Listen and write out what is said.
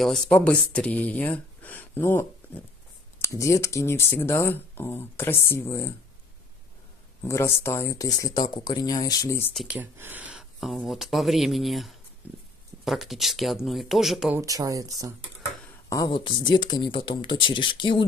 Побыстрее, но детки не всегда красивые вырастают, если так укореняешь листики. Вот, по времени практически одно и то же получается. А вот с детками потом то черешки.